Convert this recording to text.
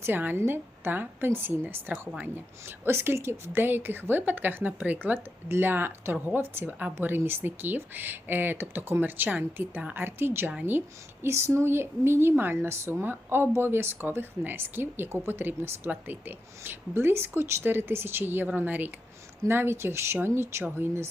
Соціальне та пенсійне страхування, оскільки в деяких випадках, наприклад, для торговців або ремісників, тобто commercianti та artigiani, існує мінімальна сума обов'язкових внесків, яку потрібно сплатити, близько 4 тисячі євро на рік, навіть якщо нічого й не